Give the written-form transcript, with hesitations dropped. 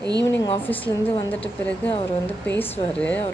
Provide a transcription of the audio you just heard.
Evening ஆஃபீஸ்லேருந்து வந்துட்ட பிறகு அவர் வந்து பேசுவார். அவர்.